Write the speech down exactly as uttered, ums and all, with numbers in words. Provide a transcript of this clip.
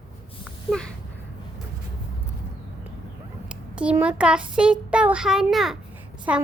Nah. Terima kasih tau, Hana.